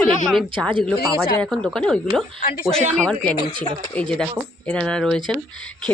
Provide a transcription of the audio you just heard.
Readymade চা যেগুলো পাওয়া যায় এখন দোকানে, ওইগুলো বসে খাওয়ার প্ল্যানিং ছিল। এই যে দেখো এনারা রয়েছেন।